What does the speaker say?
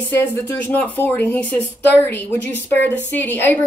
He says that there's not 40. He says 30. Would you spare the city? Abraham